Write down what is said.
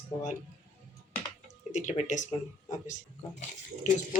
ఇది ఇట్లా పెట్టేసుకోండి. ఆపేసి ఒక 2 స్పూన్.